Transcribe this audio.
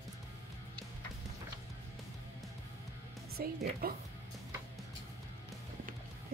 Savior. Oh!